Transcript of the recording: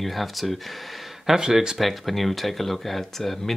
You have to expect when you take a look at